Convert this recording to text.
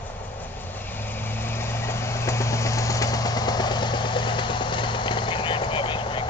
Engineer 12 is